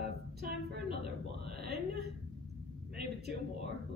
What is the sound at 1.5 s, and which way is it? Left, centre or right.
A man's voice, right.